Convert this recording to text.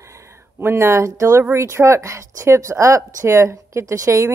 When the delivery truck tips up to get the shavings.